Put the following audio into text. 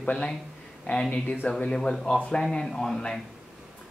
999, and it is available offline and online.